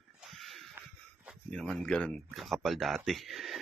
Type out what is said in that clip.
Hindi naman ganun kakapal dati.